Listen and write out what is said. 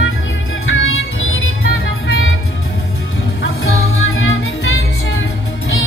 Hear that I am needed by my friend. I'll go on an adventure.